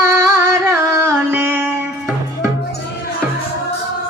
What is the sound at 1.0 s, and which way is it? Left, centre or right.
Music, right.